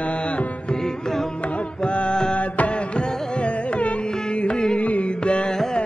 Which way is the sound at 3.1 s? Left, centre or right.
Centre.